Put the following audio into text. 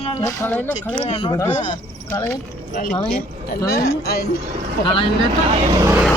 കളയല്ലേ, കളയല്ലേ, കളയല്ലേ, കളയല്ലേ, കളയല്ലേ.